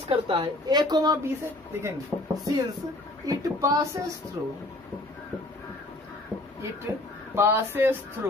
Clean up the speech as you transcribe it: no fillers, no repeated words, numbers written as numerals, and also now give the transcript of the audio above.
करता है ए coma B से, देखेंगे since it passes through.